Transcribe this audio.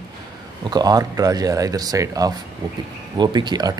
ఒక arc draw చేయాలి either side of OP. ఓపీకి అటు.